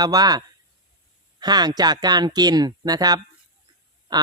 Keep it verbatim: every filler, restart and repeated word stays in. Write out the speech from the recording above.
ว่า ห่างจากการกินนะครับ